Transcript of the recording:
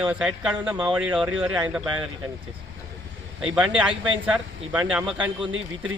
Site కాడ ఉన్న మా వాడి వర్రి వర్రి ఆయన భయాన్ని రిటర్న్ ఇచ్చేసి. ఈ బండి ఆగిపోయింది సార్. ఈ బండి అమ్మకానికి ఉంది. విత్.